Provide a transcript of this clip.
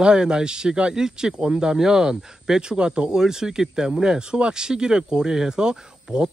영하의 날씨가 일찍 온다면 배추가 더 얼 수 있기 때문에 수확 시기를 고려해서